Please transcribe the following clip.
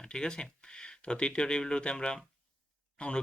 ঠিক আছে? তো তৃতীয় টেবিলতে আমরা।